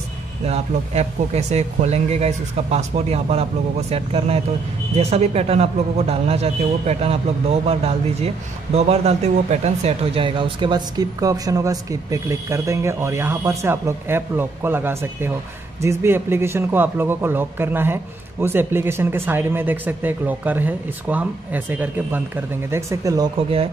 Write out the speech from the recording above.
आप लोग ऐप को कैसे खोलेंगे गाइस, उसका पासवर्ड यहाँ पर आप लोगों को सेट करना है। तो जैसा भी पैटर्न आप लोगों को डालना चाहते हो वो पैटर्न आप लोग दो बार डाल दीजिए। दो बार डालते हुए वो पैटर्न सेट हो जाएगा। उसके बाद स्किप का ऑप्शन होगा, स्किप पे क्लिक कर देंगे और यहाँ पर से आप लोग ऐप लॉक को लगा सकते हो। जिस भी एप्लीकेशन को आप लोगों को लॉक करना है उस एप्लीकेशन के साइड में देख सकते हैं एक लॉकर है, इसको हम ऐसे करके बंद कर देंगे। देख सकते हैं लॉक हो गया है।